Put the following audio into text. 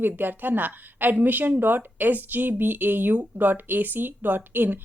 विद्यार्थ्यांना admission.sgbau.ac.in.